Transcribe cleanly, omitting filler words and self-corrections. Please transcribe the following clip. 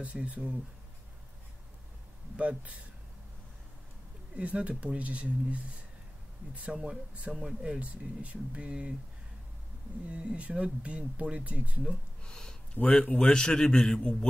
So, but he's not a politician. It's someone else. He should not be in politics. Where should he be?